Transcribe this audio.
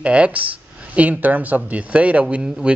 Dx in terms of d theta. We